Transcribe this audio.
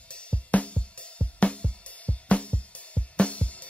(no speech)